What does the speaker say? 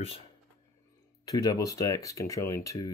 Two double stacks controlling two